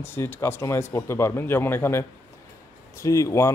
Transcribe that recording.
Seat customise করতে পারবেন। যেমন এখানে 3 1।